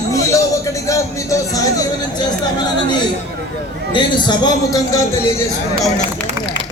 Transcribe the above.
మీలో ఒకటిగా మీతో సహజీవనం చేస్తామనని నేను సభాముఖంగా తెలియజేసుకుంటా ఉన్నాను.